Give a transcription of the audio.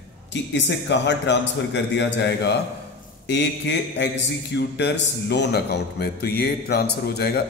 कि इसे कहां ट्रांसफर कर दिया जाएगा, ए के executors loan account में। तो ये ट्रांसफर हो जाएगा।